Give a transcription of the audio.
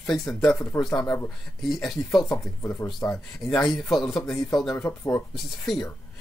Facing death for the first time ever, he actually felt something for the first time. And now he felt something he felt never felt before, which is fear.